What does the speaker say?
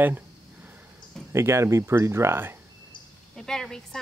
They got to be pretty dry. They better be, because